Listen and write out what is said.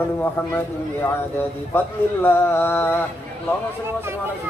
Muhammadin bi'adadi fadlillah. Allahumma shalli wa sallim ala.